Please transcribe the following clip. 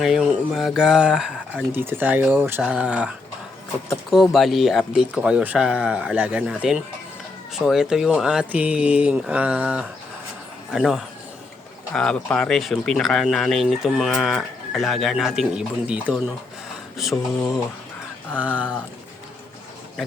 Ngayong umaga, andito tayo sa rooftop ko. Bali, update ko kayo sa alaga natin. So, ito yung ating pares, yung pinakananay nitong mga alaga nating ibon dito, no. So,